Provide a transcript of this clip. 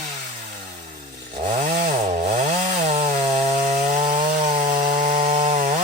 (no speech)